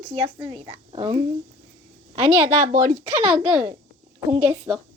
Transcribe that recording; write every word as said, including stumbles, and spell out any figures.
귀엽습니다. 음. 아니야, 나 머리카락은 공개했어.